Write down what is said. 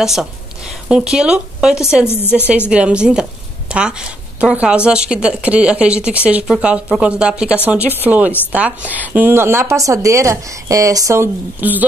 Olha só, 1 quilo 816 gramas, então, tá? Por causa, acho que acredito que seja por conta da aplicação de flores, tá? Na passadeira, são os